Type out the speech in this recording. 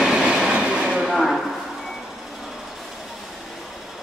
09.